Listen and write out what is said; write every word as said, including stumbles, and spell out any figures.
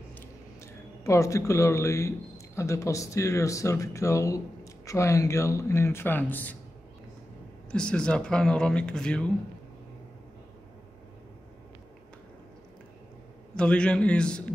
particularly at the posterior cervical triangle in infants. This is a panoramic view. The lesion is